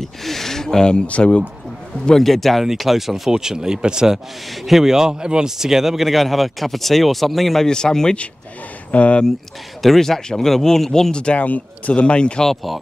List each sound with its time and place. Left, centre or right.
0.0 s speech: centre; by 1.4 s left
2.0 s speech: centre
7.6 s speech: centre
8.9 s speech: left
9.8 s speech: centre
11.4 s speech: left